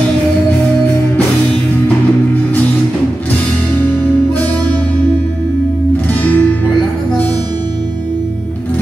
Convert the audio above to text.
Wala, wala naman.